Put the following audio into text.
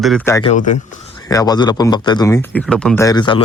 तरी काय काय होतंय या बाजूला पण बघताय तुम्ही, इकडं पण तयारी चालू.